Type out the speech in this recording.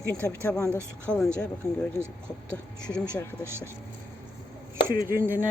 Bugün tabi tabanda su kalınca bakın gördüğünüz gibi koptu. Çürümüş arkadaşlar. Çürüdüğünde.